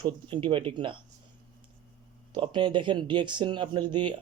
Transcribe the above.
Antibiotic না। তো আপনি দেখেন ডিএক্সএন আপনি যদি